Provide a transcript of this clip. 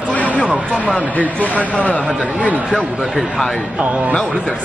做 YouTube 好赚吗？你可以做看看的。他讲，因为你跳舞的可以拍。然后我就讲。